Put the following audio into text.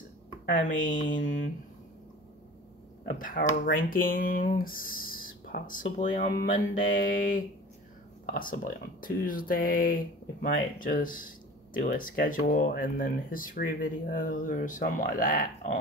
I mean, a power rankings possibly on Monday, possibly on Tuesday. We might just do a schedule and then history video or something like that.